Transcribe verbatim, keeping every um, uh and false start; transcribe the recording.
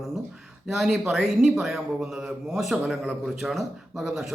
ഞാനീ പറയ ഇനി പറയാൻ പോകുന്നത് മോശഫലങ്ങളെക്കുറിച്ചാണ്. മകനക്ഷത്രം.